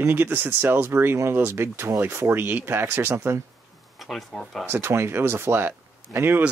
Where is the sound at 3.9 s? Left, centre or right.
Centre.